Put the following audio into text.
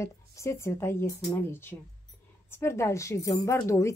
Все цвета есть в наличии. Теперь дальше идем. Бордовый.